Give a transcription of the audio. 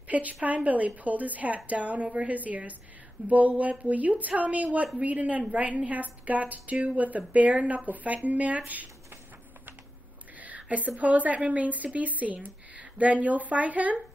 Pitch Pine Billy pulled his hat down over his ears. Bullwhip, will you tell me what readin' and writin' has got to do with a bare-knuckle fighting match? I suppose that remains to be seen. Then you'll fight him?